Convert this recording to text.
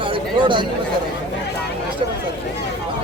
Road அதிகமாக sir.